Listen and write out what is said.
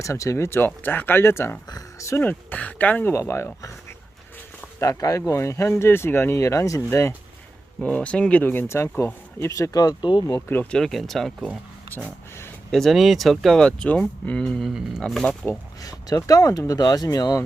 참 재밌죠? 쫙 깔렸잖아. 순을 다 까는 거 봐봐요. 딱 깔고 현재 시간이 11시인데 뭐 생기도 괜찮고 잎색깔도 뭐 그럭저럭 괜찮고, 자, 여전히 저가가 좀 안 맞고, 저가만 좀 더 하시면.